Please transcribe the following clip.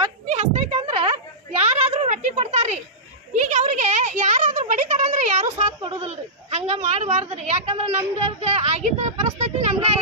ರೊಟ್ಟಿ ಹಸ್ತೈತೆ ಅಂದ್ರ ಯಾರಾದ್ರೂ ರೊಟ್ಟಿ ಕೊಡ್ತಾರ್ರಿ. ಈಗ ಅವ್ರಿಗೆ ಯಾರಾದ್ರೂ ಬಡಿತಾರಂದ್ರೆ ಯಾರು ಸಾಥ್ ಕೊಡುದಿಲ್ರಿ. ಹಂಗ ಮಾಡಬಾರ್ದ್ರಿ. ಯಾಕಂದ್ರ ನಮ್ಗೆ ಆಗಿದ್ದ ಪರಿಸ್ಥಿತಿ ನಮ್ಗೆ.